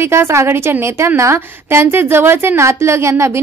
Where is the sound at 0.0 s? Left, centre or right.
Right.